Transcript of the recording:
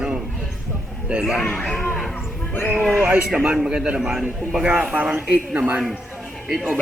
Thailand. Pero ayos naman, maganda naman. Kumbaga parang 8 naman. 8 over.